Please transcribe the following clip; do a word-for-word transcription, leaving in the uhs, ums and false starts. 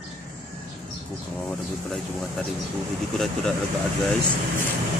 Oh, kawawa naman pala ito mga tanim ko. Hindi ko na ito naalagaan guys.